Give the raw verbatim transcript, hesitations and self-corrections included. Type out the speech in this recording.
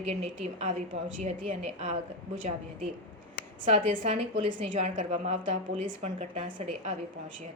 બ્રિગેડની team આવી પહોંચી હતી અને આગ બુઝાવી હતી. સાથે સ્થાનિક પોલીસની જાણ કરવામાં આવતા પોલીસ પણ ઘટના સ્થળે આવી પહોંચી હતી.